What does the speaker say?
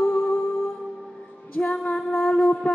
Janganlah lupa.